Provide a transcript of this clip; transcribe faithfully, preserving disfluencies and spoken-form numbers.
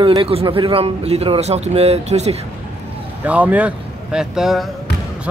Leikur svona fyrirfram, hlýtur að vera sáttur með tvö stig. Já, mjög. Þetta.